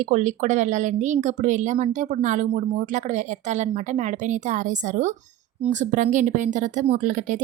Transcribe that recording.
కొల్లికి కూడా వెళ్ళాలండి. ఇంకా ఇప్పుడు వెళ్ళామంటే ఇప్పుడు 4-3 మూటలు అక్కడ ఎత్తాలన్నమాట. మేడపైన అయితే ఆరేశారు. శుభ్రంగా ఎండిపోయిన తర్వాత మూటలు కట్టయితే.